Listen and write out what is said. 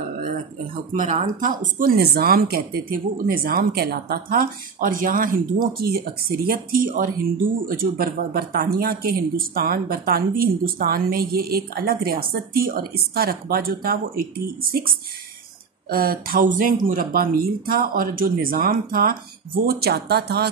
हुक्मरान था उसको निज़ाम कहते थे, वो निज़ाम कहलाता था। और यहाँ हिंदुओं की अक्सरियत थी और हिंदू जो बरतानिया के हिंदुस्तान, बरतानवी हिंदुस्तान में ये एक अलग रियासत थी और इसका रकबा जो था वो 86,000 मुरब्बा मील था। और जो निज़ाम था वो चाहता था।